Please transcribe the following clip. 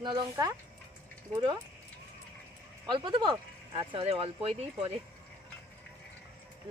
লঙ্কা গুঁড়ো অল্প দেবো? আচ্ছা, ওদের অল্পই দিই পরে।